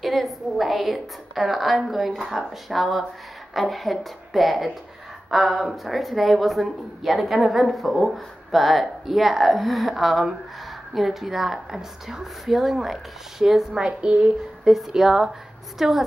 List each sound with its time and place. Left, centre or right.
0.0 s a woman's voice: centre